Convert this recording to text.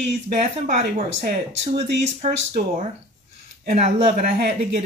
Bath and Body Works had 2 of these per store, and I love it. I had to get